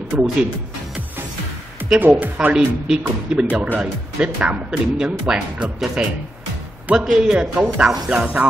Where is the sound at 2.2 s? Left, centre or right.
Right.